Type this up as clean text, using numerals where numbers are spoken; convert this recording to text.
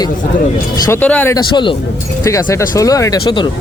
17 আর এটা 16। ঠিক আছে, এটা 16 আর এটা 17।